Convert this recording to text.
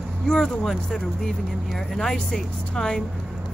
You're the ones that are leaving him here. And I say it's time.